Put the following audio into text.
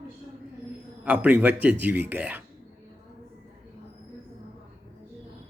આપણી વચ્ચે જીવી ગયા.